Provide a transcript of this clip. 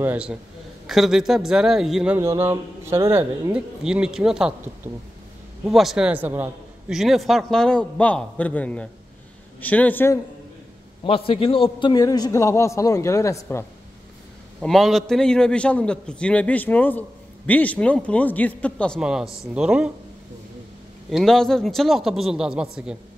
Kreditda bizlara 20 million ham tushaveradi. Endi 22 million tortib turibdi bu. Bu boshqa narsa, брат. Shunday farqlari bor bir-biridan. Shuning uchun mototsiklni оптом yeri уже global salon kelaverasiz, брат. Mang'itni 25 oldim deb turibsiz. 25 million, 5 million pulingiz ketib turibdi osmonga sizning, to'g'rimi? Endi hozir necha vaqtda buzildi hozir mototsikl?